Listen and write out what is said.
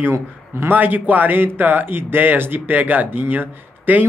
Mais de 40 ideias de pegadinha. Tenho